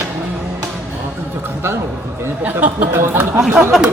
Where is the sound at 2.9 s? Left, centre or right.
Right.